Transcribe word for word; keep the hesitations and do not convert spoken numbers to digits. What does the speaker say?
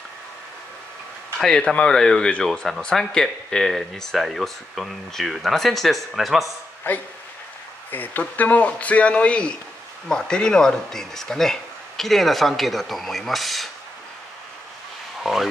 はい、玉浦養魚場さんの三家、えー、にさいオスよんじゅうななセンチです。お願いします。はい、えー、とっても艶のいい、まあ、照りのあるっていうんですかね、綺麗な三景だと思います。はい。